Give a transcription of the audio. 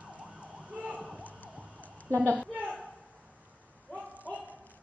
ลำดับ